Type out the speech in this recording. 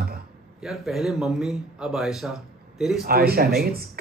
यार पहले मम्मी, अब आयशा। तेरी आयशा नहीं, it's.